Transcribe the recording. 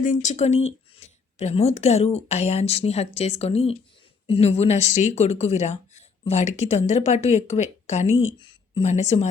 దించుకొని ప్రమోద్ గారు అయాన్ష్ని హక్ చేసుకొని, నువ్వు నా శ్రీ కొడుకువిరా, వాడికి తొందరపాటు ఎక్కువే కానీ మనసు.